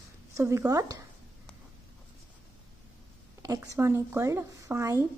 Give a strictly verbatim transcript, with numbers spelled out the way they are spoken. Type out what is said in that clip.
So we got x one equal five.